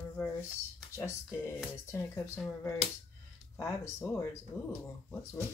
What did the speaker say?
Reverse, Justice, Ten of Cups in reverse, Five of Swords. Ooh, what's really